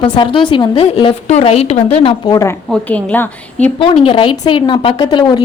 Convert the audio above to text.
இப்போ சர்தோசி வந்து left to right வந்து நான் போடுறேன். ஓகேங்களா? இப்போது நீங்கள் ரைட் சைடு நான் பக்கத்தில் ஒரு